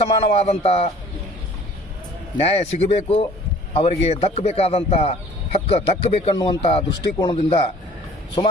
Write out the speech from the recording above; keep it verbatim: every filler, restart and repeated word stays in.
ಸಮಾನವಾದಂಥ ನ್ಯಾಯ ಸಿಗಬೇಕು, ಅವರಿಗೆ ದಕ್ಕಬೇಕಾದಂಥ ಹಕ್ಕು ದಕ್ಕಬೇಕನ್ನುವಂಥ ದೃಷ್ಟಿಕೋನದಿಂದ ಸುಮಾರು.